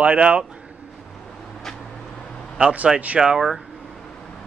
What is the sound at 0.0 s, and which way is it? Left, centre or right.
Speech, right.